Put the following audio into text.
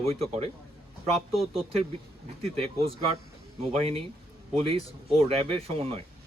অবহিত করে। প্রাপ্ত তথ্যের ভিত্তিতে কোস্টগার্ড, নৌবাহিনী, পুলিশ ও র্যাবের সমন্বয়ে।